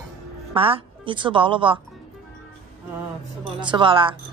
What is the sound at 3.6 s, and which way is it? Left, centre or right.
Speech, centre.